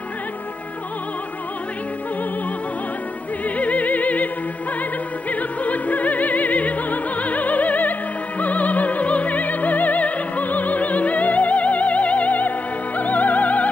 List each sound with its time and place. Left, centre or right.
3.4 s music: left
5.3 s opera: left